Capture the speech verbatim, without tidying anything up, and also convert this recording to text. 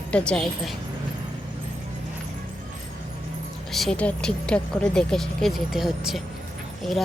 একটা জায়গায়, সেটা ঠিকঠাক করে দেখে শেখে যেতে হচ্ছে। এই।